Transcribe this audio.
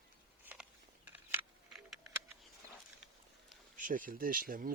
Bu şekilde işlemimiz.